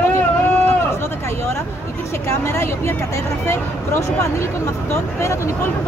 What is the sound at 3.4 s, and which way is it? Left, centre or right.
Speech, left.